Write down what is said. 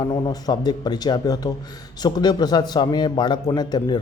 શાબ્દિક પરિચય આપ્યો હતો. સુખદેવ પ્રસાદ સ્વામીએ બાળકોને તેમની